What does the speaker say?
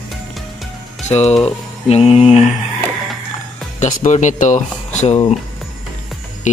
So yung dashboard nito, so.